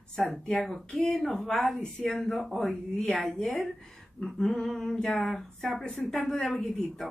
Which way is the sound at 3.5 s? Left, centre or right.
Centre.